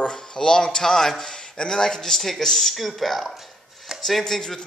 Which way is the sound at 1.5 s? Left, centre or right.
Left.